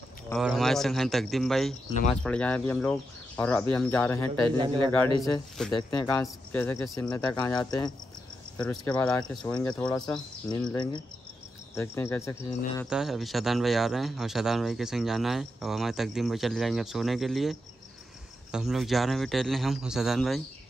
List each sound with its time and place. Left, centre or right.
0.3 s speech: centre
4.6 s a man's voice: centre
5.7 s speech: centre
11.7 s speech: centre
12.9 s speech: centre